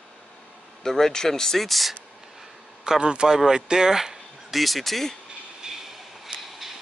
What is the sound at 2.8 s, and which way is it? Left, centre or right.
Speech, right.